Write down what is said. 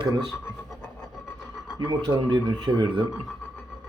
Bakınız. Yumurtanın birini çevirdim.